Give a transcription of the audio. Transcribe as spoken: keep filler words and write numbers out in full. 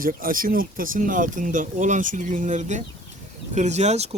Aşı noktasının altında olan sülgünleri de kıracağız.